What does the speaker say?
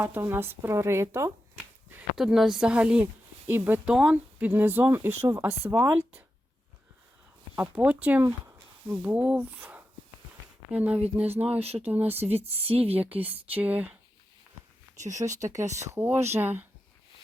Багато у нас прорито. Тут у нас взагалі і бетон, під низом ішов асфальт, а потім був, я навіть не знаю, що то у нас відсів якийсь, чи щось таке схоже.